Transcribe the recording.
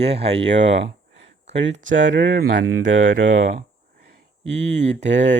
하여 글자를 만들어 이.